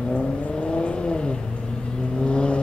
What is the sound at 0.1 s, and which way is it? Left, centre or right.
Vehicle, left.